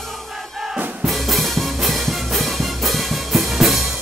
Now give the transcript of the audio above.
(no speech)